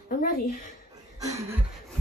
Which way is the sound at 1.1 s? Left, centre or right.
Centre.